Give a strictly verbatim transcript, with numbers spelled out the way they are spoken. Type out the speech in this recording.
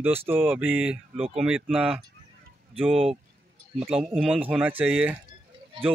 दोस्तों, अभी लोगों में इतना जो मतलब उमंग होना चाहिए। जो।